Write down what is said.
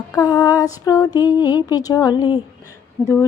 আকাশ প্রদীপ জ্বলে।